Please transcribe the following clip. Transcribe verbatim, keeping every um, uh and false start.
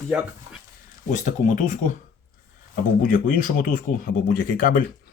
Як ось таку мотузку, або будь-яку іншу мотузку, або будь-який кабель.